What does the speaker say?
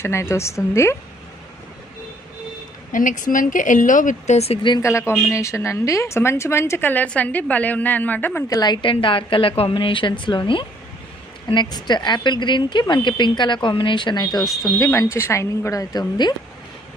అయితే వస్తుంది. And next మనకి yellow with sea green colour combination అండి. సో మంచి మంచి కలర్స్ అండి, భలే ఉన్నాయన్నమాట మనకి light and dark colour కాంబినేషన్స్లోని. Next Apple గ్రీన్కి మనకి pink colour combination అయితే వస్తుంది. మంచి షైనింగ్ కూడా అయితే ఉంది.